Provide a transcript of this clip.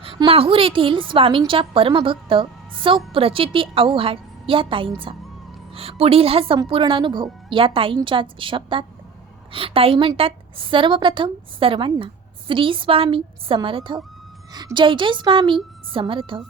माहूर येथील स्वामींच्या परमभक्त सौ प्रचिती आव्हाड या ताईंचा. पुढील हा संपूर्ण अनुभव या ताईंच्याच शब्दात. ताई म्हणतात, सर्वप्रथम सर्वांना श्री स्वामी समर्थ, जय जय स्वामी समर्थ.